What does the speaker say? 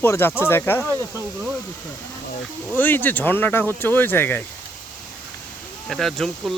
পরে যাচ্ছে দেখা, ওই যে ঝর্ণাটা হচ্ছে ওই জায়গায়। এটা জুমকুল।